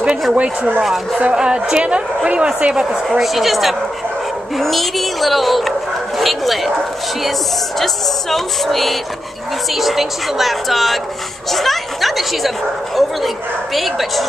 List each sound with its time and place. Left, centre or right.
0.3 s speech: right
0.8 s speech: centre
1.3 s a woman's voice: right
2.9 s speech: centre
7.8 s speech: centre